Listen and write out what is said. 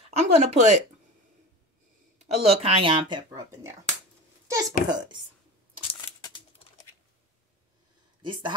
I'm going to put a little cayenne pepper up in there. Just because. This is the